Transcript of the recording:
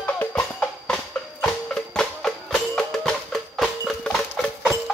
(no speech)